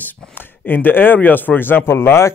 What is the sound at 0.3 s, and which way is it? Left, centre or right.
A man's voice, left.